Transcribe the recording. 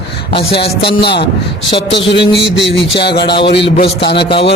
असे असताना सप्तशृंगी देवीच्या गडावरील बस स्थानकावर.